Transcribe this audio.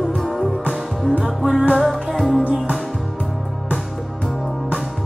Look what love can do.